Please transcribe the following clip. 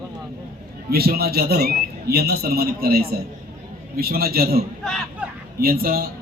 विश्वनाथ जाधव यांना सन्मानित करायचं आहे. विश्वनाथ जाधव यांचा.